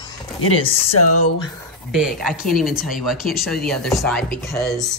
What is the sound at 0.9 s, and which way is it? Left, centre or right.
Speech, left.